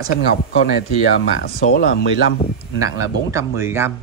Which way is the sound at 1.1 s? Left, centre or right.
Left.